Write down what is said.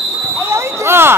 Ah!